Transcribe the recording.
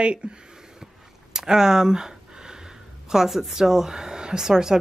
Closet's still a sore subject.